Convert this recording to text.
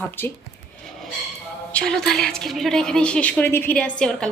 ভাবছি। চলো তাহলে আজকের ভিডিওটা এখানেই শেষ করে দিই, ফিরে আসছি আবার কাল।